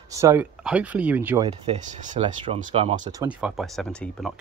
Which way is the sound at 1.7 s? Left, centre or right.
Right.